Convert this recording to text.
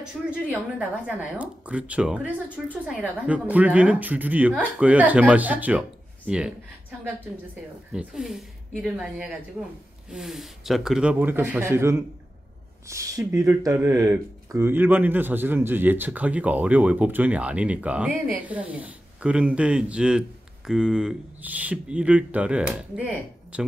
줄줄이 엮는다고 하잖아요. 그렇죠. 그래서 줄초상이라고 하는 겁니다. 굴비는 줄줄이 엮어야 제맛이죠. 예. 장갑 좀 주세요. 예. 손이 일을 많이 해가지고. 자, 그러다 보니까 사실은 11월 달에 그 일반인은 사실은 이제 예측하기가 어려워요. 법조인이 아니니까. 네네, 그럼요. 그런데 이제 그 11월 달에 네.